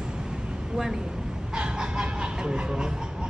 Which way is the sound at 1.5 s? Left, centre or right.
Right.